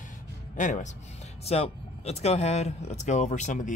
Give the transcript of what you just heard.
Anyways, so let's go ahead, let's go over some of the